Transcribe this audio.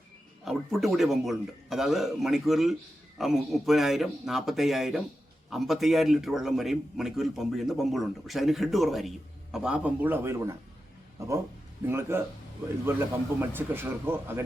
Output കൂടിയ പമ്പുകളുണ്ട്. അതായത് മണിക്കൂറിൽ 30,000, 45,000, 55,000 ലിറ്റർ വെള്ളം വരെയും മണിക്കൂറിൽ പമ്പ് ചെയ്യുന്ന പമ്പുകളുണ്ട്. പക്ഷേ അതിന് ഹെഡ് കുറവായിരിക്കും. അപ്പോൾ ആ പമ്പുകൾ അവൈലബിളാണ്. അപ്പോൾ നിങ്ങൾക്ക് ഇതുപോലുള്ള പമ്പ് മത്സ്യകർഷകർക്കോ.